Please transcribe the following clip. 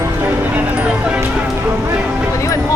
วันนี้วันพ่อ